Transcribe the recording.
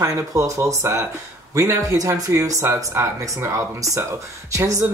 Trying to pull a full set. We know Ktown4u sucks at mixing their albums, so chances of